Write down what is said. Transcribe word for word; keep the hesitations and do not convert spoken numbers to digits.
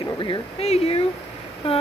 Over here. Hey, you.